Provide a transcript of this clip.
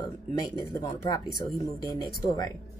maintenance live on the property, so he moved in next door, right?